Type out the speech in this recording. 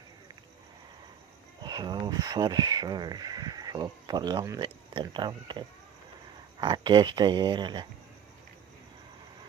Super సూపర్గా ఉంది తింటా ఉంటే ఆ టేస్ట్ వేరేలే.